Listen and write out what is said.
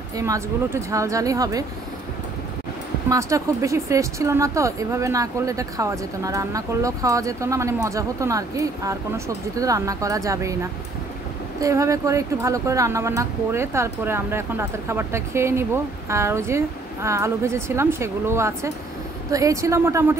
এই মাছগুলো একটু ঝালঝালই হবে। মাছটা খুব বেশি ফ্রেশ ছিল না, তো এভাবে না করলে এটা খাওয়া যেত না, রান্না করলেও খাওয়া যেত না, মানে মজা হতো না আর কি। আর কোনো সবজিতে তো রান্না করা যাবেই না। তো এভাবে করে একটু ভালো করে রান্নাবান্না করে তারপরে আমরা এখন রাতের খাবারটা খেয়ে নিব। আর ওই যে আলু ভেজেছিলাম সেগুলোও আছে। তো এই ছিল মোটামুটি।